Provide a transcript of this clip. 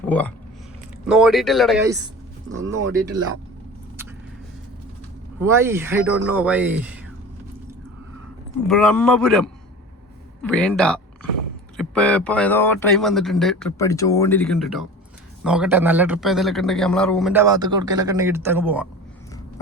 പോവാ. ഒന്നും ഓടിയിട്ടില്ലടാ ഗൈസ്, ഒന്നും ഓടിയിട്ടില്ല. Why? I don't know why. Brahmapuram വേണ്ട. ട്രിപ്പ് ഇപ്പോൾ ഏതോ ട്രെയിൻ വന്നിട്ടുണ്ട്, ട്രിപ്പ് അടിച്ചുകൊണ്ടിരിക്കുന്നുണ്ട് കേട്ടോ. നോക്കട്ടെ, നല്ല ട്രിപ്പ് ഏതെങ്കിലുമൊക്കെ ഉണ്ടെങ്കിൽ നമ്മളെ റൂമിന്റെ ഭാഗത്ത് കൊടുക്കലൊക്കെ ഉണ്ടെങ്കിൽ എടുത്തങ്ങ് പോവാം.